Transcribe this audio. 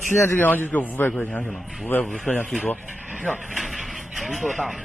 去年这个羊就个500块钱，可能550块钱最多。这样，没多大。